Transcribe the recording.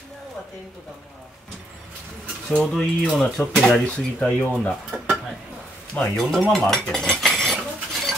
ちょうどいいような、ちょっとやりすぎたような。まあ4のままあるけどね。